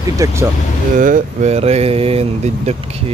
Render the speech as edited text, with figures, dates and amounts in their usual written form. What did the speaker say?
Architecture വേറെ എന്തിന്റെയൊക്കെ.